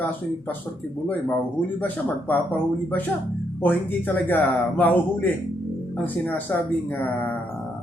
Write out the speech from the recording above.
Kaso ni Pastor Quiboloy? Mahuhuli ba siya? Magpapahuli ba siya? O hindi talaga mahuhuli ang sinasabing